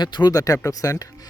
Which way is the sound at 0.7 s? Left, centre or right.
Left.